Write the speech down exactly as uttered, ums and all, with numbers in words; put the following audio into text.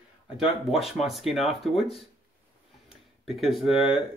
I don't wash my skin afterwards because the